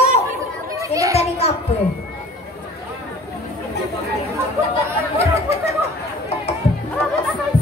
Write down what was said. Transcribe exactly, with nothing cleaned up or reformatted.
Ini tadi kabeh.